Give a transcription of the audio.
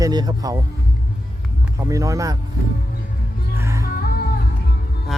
ค่นี้ครับเขามีน้อยมาก